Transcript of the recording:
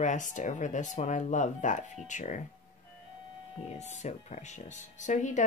Rest over this one. I love that feature. He is so precious. So he does.